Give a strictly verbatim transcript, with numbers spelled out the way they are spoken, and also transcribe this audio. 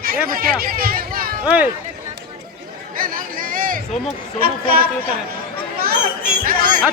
ಏ ಮುಖ್ಯ, ಏಯ್ ಸೋಮು, ಸೋಮು ಫೋನ್ ಹಚ್ಚುತ್ತಾರೆ.